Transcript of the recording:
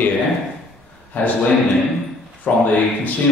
Has lending from the Consumer.